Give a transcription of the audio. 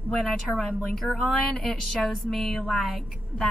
When I turn my blinker on, it shows me like that.